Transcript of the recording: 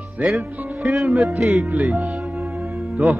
Selbst filme täglich, doch.